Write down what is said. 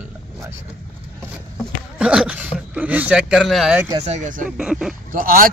माशाअल्लाह। ये चेक करने आया कैसा कैसा। तो आज।